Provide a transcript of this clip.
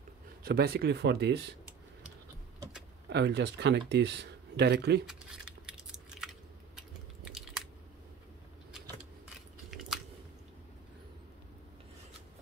So basically for this, I will just connect this directly.